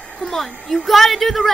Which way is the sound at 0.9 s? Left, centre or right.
Centre.